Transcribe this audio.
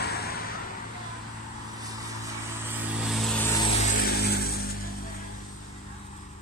(no speech)